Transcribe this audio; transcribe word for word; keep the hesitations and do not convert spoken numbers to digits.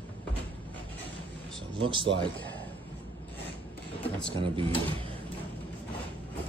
So it looks like that's gonna be.